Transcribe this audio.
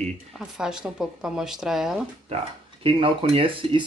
Afasta um pouco para mostrar ela. Tá. Quem não conhece,